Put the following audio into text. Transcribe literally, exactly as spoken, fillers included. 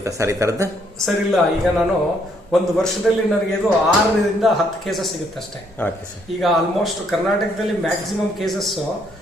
Sir ಈ ಥರದ್ದು? Sir, ಇಲ್ಲ. ಈಗ ನಾನು ಒಂದು ವರ್ಷದಲ್ಲಿ ನನಗೆ ಇದು ಆರರಿಂದ ಹತ್ತು ಕೇಸಸ್ ಸಿಗುತ್ತೆ ಅಷ್ಟೇ. ಓಕೆ ಸರ್ ಈಗ ಆಲ್ಮೋಸ್ಟ್ ಕರ್ನಾಟಕದಲ್ಲಿ ಮ್ಯಾಕ್ಸಿಮಮ್ ಕೇಸಸ್.